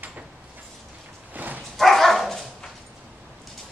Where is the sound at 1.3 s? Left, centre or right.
Right.